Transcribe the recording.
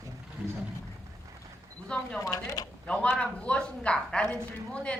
이상입니다. 무성 영화는 영화란 무엇인가? 라는 질문에